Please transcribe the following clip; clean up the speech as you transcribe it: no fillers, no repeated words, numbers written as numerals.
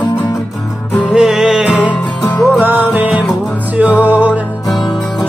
E vola un'emozione.